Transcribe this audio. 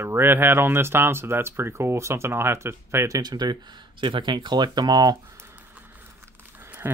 The red hat on this time, so that's pretty cool. Something I'll have to pay attention to. See if I can't collect them all.